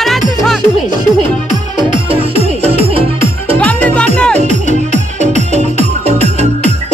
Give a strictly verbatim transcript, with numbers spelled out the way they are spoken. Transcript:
Suhel Suhel Suhel Suhel.